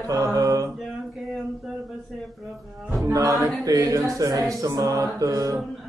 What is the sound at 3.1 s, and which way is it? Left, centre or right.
Mantra, right.